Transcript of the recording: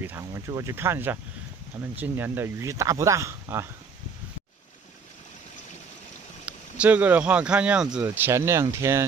鱼塘，我们就过去看一下，他们今年的鱼大不大啊？这个的话，看样子前两天。